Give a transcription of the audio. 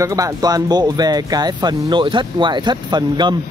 Các bạn toàn bộ về cái phần nội thất, ngoại thất, phần gầm.